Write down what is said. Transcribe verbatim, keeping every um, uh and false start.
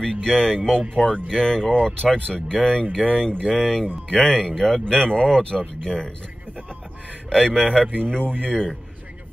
Gang, Mopar gang, all types of gang, gang, gang, gang. Goddamn, all types of gangs. Hey, man, happy New Year.